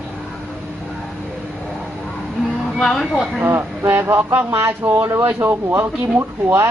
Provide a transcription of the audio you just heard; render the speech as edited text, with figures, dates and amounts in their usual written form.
ว่ามันโผล่ทาง เออแม่พอกล้องมาโชว์เลยว่าโชว์หัวเมื่อกี้มุดหัว